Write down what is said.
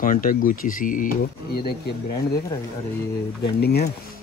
Contact Gucci CEO। ये देखिए brand देख रहे हैं, अरे ये ब्रांडिंग है।